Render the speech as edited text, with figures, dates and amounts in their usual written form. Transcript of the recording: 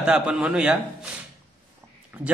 आता आपण म्हणूया.